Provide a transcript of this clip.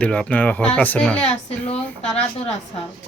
দিল? আপনার হক আছে না? তার ছেলে আছিল, তার আদর আসাল।